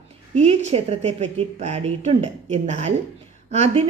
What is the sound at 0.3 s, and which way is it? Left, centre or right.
A woman's voice, right.